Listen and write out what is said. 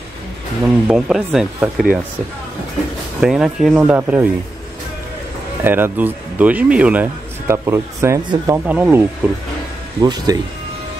Um bom presente pra criança. Pena que não dá pra eu ir. Era dos 2.000, né? Se tá por 800, então tá no lucro. Gostei.